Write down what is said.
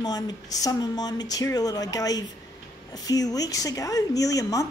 Some of my material that I gave a few weeks ago, nearly a month.